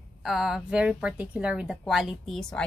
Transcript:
Very particular with the quality, so I